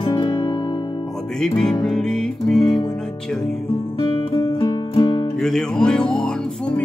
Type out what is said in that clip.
Oh, baby, believe me when I tell you, you're the only one for me.